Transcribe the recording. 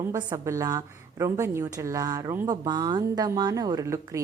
ரொம்ப சபிளாக, ரொம்ப நியூட்ரலாக, ரொம்ப பாந்தமான ஒரு லுக்.